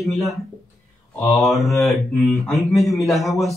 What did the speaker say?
मिला है और अंक में जो मिला है वह।